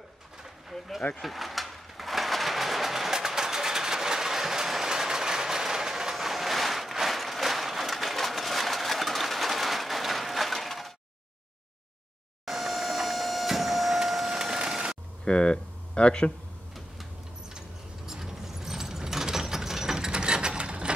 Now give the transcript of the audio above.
Action. Okay, action.